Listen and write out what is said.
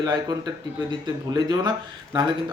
আইকনটা টিপে দিতে ভুলে যেও না, নাহলে কিন্তু।